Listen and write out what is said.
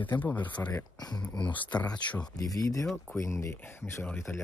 Tempo per fare uno straccio di video, quindi mi sono ritagliato.